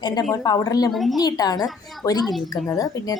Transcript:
എന്റെ മോൻ പൗഡറിൽ മുങ്ങിയിട്ടാണ് ഒരുങ്ങി നിൽക്കുന്നത്. പിന്നെ.